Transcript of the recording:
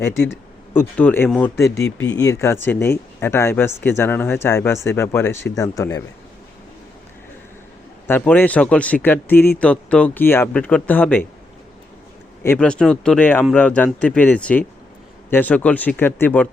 এটির উত্তর এই মুহূর্তে ডিপিই এর কাছে নেই, এটা আইবাসকে জানানো হয়েছে, আইবাস এ ব্যাপারে সিদ্ধান্ত নেবে। তারপরে সকল শিক্ষার্থীরই তথ্য কি আপডেট করতে হবে? এই প্রশ্নের উত্তরে আমরা জানতে পেরেছি যে সকল শিক্ষার্থী।